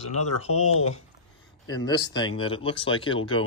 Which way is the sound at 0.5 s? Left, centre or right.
Centre.